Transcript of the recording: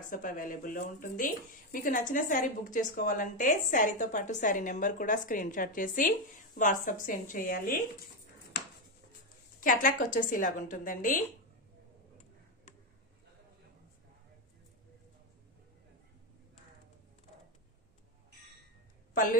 WhatsApp అవైలబుల్లో ఉంటుంది. మీకు నచ్చిన శారీ బుక్ చేసుకోవాలంటే శారీతో పాటు శారీ నెంబర్ కూడా స్క్రీన్ షాట్ చేసి వాట్సాప్ సెండ్ చేయాలి. క్యాట్లాగ్ వచ్చేసి ఇలాగుంటుందండి. పళ్ళు.